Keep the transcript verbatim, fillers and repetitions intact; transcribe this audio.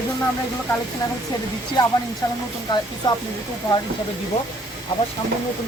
এই জন্য আমরা এগুলো কালেকশন এখন ছেড়ে দিচ্ছি। আবার ইনশাল্লাহ নতুন কিছু আপনাদেরকে উপহার হিসাবে দিব। আবার সামনে নতুন।